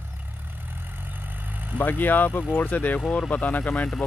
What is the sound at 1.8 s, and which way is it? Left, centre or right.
Speech, left.